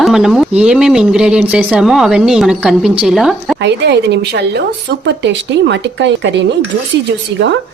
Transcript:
మనము ఏమేమి ఇంగ్రీడియంట్స్ వేసామో అవన్నీ మనకు కనిపించేలా 5 నిమిషాల్లో సూపర్ టేస్టీ మటికాయ కర్రీని జ్యూసీ జ్యూసీగా.